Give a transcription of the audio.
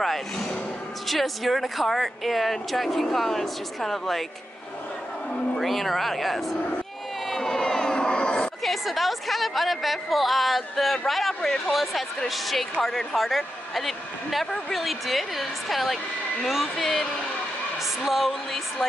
Ride. It's just you're in a cart and Giant King Kong is just kind of like bringing it around, I guess. Okay, so that was kind of uneventful. The ride operator told us that it's gonna shake harder and harder, and it never really did. It was kind of like moving slowly, slightly.